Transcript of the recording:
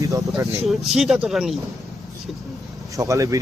শীত অতটা নেই। শীত অতটা নেই, শীত নেই। সকালে।